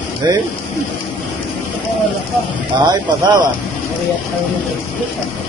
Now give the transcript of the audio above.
¿Sí? Ay, pasaba.